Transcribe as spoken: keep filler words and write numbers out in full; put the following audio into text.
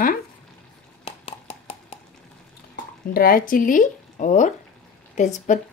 Dry chilli और तेजपत्ता।